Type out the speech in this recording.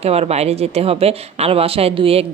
আবার বাইরে যেতে হবে। আর বাসায় দুই এক।